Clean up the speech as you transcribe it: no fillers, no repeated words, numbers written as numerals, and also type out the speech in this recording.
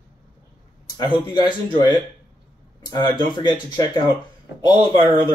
I hope you guys enjoy it. Don't forget to check out all of our other